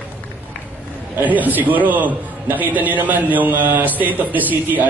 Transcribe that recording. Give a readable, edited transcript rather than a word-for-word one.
Ayun, siguro nakita niyo naman yung State of the City.